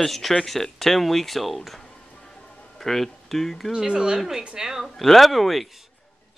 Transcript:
Tricks at 10 weeks old. Pretty good. She's 11 weeks now. 11 weeks.